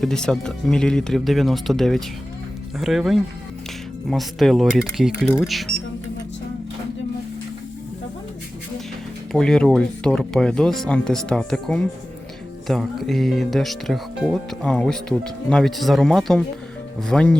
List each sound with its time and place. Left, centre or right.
0.0 s speech: centre
9.3 s speech: centre